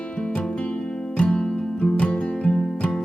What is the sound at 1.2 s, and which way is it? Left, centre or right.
Music, centre.